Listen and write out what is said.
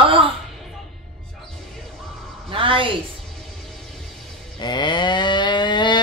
Oh. Nice. And.